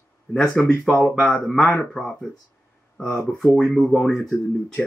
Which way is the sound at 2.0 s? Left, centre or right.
Centre.